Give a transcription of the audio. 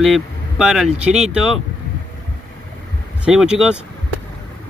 Para el chinito. Seguimos, chicos.